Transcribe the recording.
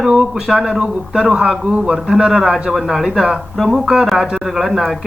ಕುಶಾನರು, ಗುಪ್ತರು ಹಾಗೂ ವರ್ಧನರ ರಾಜ್ಯವನ್ನಾಳಿದ ಪ್ರಮುಖ ರಾಜರುಗಳನ್ನ.